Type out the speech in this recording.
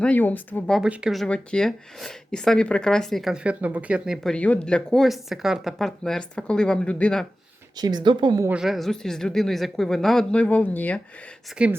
Знайомство, бабочки в животі і самі прекрасний конфетно-букетний період. Для когось це карта партнерства, коли вам людина чимсь допоможе, зустріч з людиною, з якою ви на одній волні, з ким.